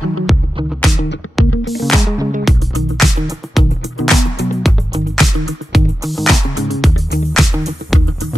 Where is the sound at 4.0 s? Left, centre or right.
Left.